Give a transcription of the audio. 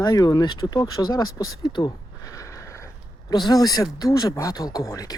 Знаю не з чуток, що зараз по світу розвелося дуже багато алкоголіків.